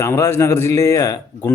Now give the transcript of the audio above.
ಚಾಮರಾಜನಗರ ಜಿಲ್ಲೆಯ.